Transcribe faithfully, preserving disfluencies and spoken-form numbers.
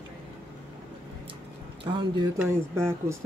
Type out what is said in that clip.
I done did things backwards.